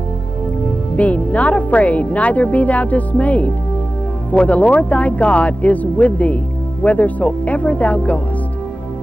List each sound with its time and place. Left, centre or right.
0.9 s speech: left